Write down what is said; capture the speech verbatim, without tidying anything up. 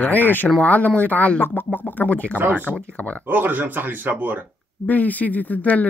يعيش المعلم ويتعلم. كابوتي كابوتي كابوتي كابوتي. اخرج امسح لي السبوره. باهي سيدي تدلل.